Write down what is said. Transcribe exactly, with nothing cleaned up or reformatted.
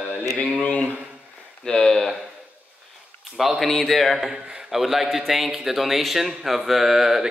Living room, the balcony there. I would like to thank the donation of uh, the